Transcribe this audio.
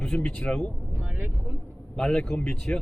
무슨 beach라고? 말레콤? 말레콤 beach요?